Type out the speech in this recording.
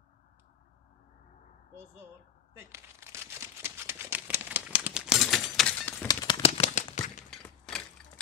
Pozor, teď.